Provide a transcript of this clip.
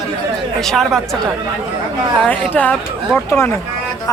এই ষাঁড় বাচ্চাটা এটা বর্তমানে।